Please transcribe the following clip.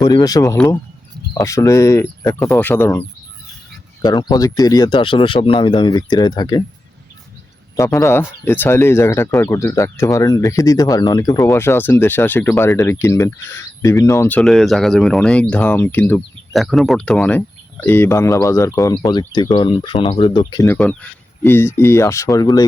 পরিবেশও ভালো, আসলে এক কথা অসাধারণ। কারণ প্রযুক্তি এরিয়াতে আসলে সব নামি দামি ব্যক্তিরাই থাকে। তো আপনারা চাইলে এই জায়গাটা ক্রয় করতে রাখতে পারেন, রেখে দিতে পারেন। অনেকে প্রবাসে আছেন, দেশে আসে একটু বাড়ি টাড়ি কিনবেন। বিভিন্ন অঞ্চলে জায়গা জমির অনেক দাম, কিন্তু এখনও বর্তমানে এই বাংলা বাজার কন, প্রযুক্তি কন, সোনাপুরের দক্ষিণে কন, এই এই আশপাশগুলো।